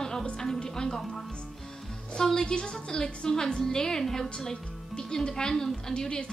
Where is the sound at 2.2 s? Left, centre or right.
Left.